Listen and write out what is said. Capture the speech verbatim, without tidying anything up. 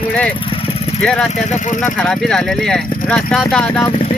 मुळे हे रस्त्याचं पूर्ण खराबी झालेली आहे. रस्ता दहा दहा.